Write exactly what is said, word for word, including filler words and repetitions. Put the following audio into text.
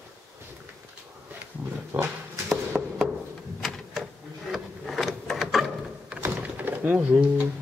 On la porte. Bonjour.